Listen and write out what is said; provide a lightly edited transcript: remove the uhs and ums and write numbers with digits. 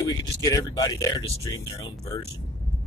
We could just get everybody there to stream their own version.